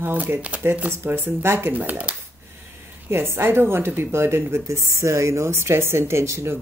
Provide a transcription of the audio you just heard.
Get this person back in my life. Yes, I don't want to be burdened with this, stress and tension of